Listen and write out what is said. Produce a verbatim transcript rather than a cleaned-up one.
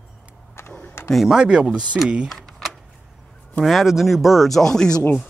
Now you might be able to see, when I added the new birds, all these little